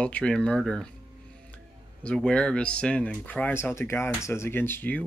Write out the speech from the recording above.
Adultery and murder, is aware of his sin and cries out to God and says, "Against you